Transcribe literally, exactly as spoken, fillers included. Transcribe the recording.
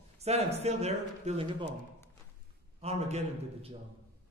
Saddam's still there building a bomb. Armageddon did the job.